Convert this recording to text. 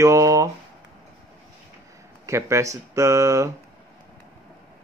Pure capacitor.